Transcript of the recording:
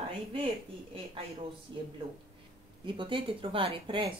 Ai verdi e ai rossi e blu. Li potete trovare presso